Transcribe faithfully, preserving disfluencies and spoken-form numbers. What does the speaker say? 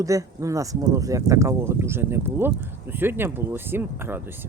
Ну, у нас морозу як такового дуже не було, але сьогодні було сім градусів.